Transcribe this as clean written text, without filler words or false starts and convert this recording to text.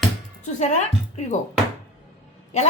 చూసారా, ఇదిగో ఎలా.